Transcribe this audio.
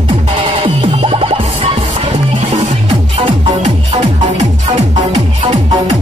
(no speech)